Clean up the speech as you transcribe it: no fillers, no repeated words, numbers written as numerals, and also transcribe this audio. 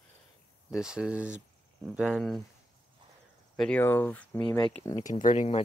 This has been video of me converting my